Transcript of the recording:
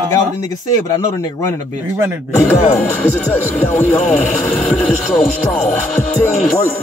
Forgot what the nigga said, but I know the nigga running the bitch. He running the bitch. He gone. It's a touchdown, we home. Better destroy, we strong. Teamwork.